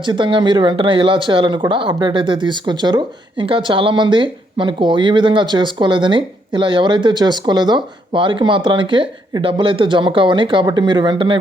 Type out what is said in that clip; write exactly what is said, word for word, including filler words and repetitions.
ఖచ్చితంగా మీరు వెంటనే ఇలా చేయాలని కూడా అప్డేట్ అయితే తీసుకొచ్చారు. ఇంకా చాలామంది మనకు ఈ విధంగా చేసుకోలేదని, ఇలా ఎవరైతే చేసుకోలేదో వారికి మాత్రానికే ఈ డబ్బులు అయితే జమ కావని, కాబట్టి మీరు వెంటనే.